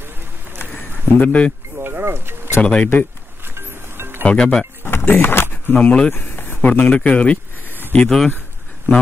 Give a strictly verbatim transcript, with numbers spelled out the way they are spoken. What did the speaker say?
എന്തുണ്ട് ചെറുതായിട്ട്. ഓക്കെ, അപ്പം നമ്മൾ ഇവിടുന്ന് അങ്ങോട്ട് കയറി. ഇത്.